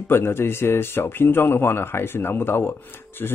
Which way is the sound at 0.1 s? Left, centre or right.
Left.